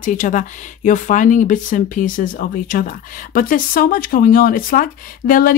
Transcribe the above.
To each other. You're finding bits and pieces of each other. But there's so much going on. It's like they're letting